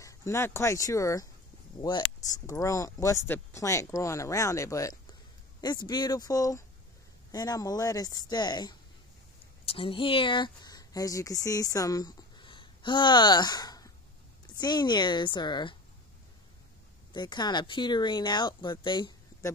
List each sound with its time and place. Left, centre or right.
0.0 s speech: centre
17.1 s speech: centre